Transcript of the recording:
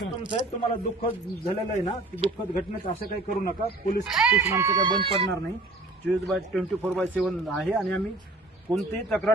तुमचं आहे, तुम्हाला दुःख झालेलं आहे ना, ते दुःखद घटनेत असं काही करू नका. पोलीस स्टेशन आमचं काही बंद पडणार नाही. 24/24/7 आहे आणि आम्ही कोणतीही तक्रार.